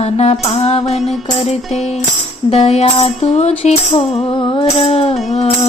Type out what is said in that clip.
पावन करते दया तुझी थोर.